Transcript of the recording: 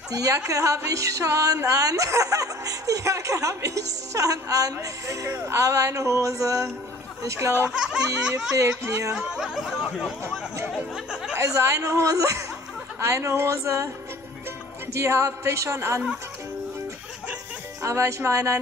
Die Jacke habe ich schon an. Die Jacke habe ich schon an. Aber eine Hose, ich glaube, die fehlt mir. Also eine Hose, die habe ich schon an. Aber ich meine, eine